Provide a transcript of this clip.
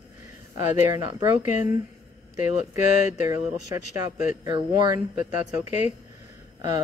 They are not broken. They look good. They're a little stretched out or worn, but that's okay.